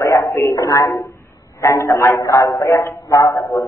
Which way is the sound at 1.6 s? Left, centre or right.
Left.